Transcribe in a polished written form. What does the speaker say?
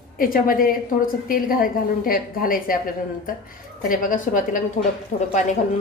याच्यामध्ये थोडंसं तेल घालायचं आहे आपल्याला नंतर. तर हे बघा, सुरुवातीला मी थोडं थोडं पाणी घालून.